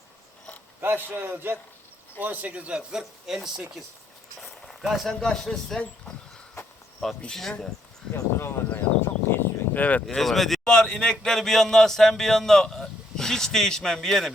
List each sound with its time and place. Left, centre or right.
0.8 s a man's voice: right
2.7 s speech: centre
4.4 s a sound: centre
4.8 s speech: centre
5.0 s speech: centre
8.1 s speech: left
8.7 s a sound: left
9.8 s speech: left
10.2 s speech: centre
10.6 s speech: centre